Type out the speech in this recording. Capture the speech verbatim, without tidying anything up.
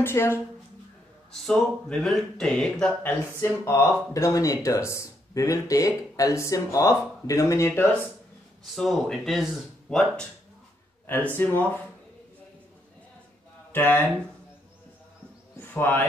Here. So we will take the L C M of denominators. We will take L C M of denominators. So it is what? L C M of ten, five.